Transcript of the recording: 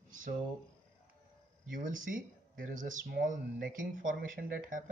So you will see there is a small necking formation that happens.